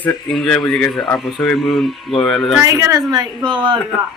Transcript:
Enjoy म्हणजे कसं, आपण सगळे मिळून गोव्याला जाऊ. काय गरज नाही गोवा बिवा.